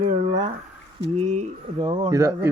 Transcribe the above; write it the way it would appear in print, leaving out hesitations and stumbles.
ഈ രോഗം.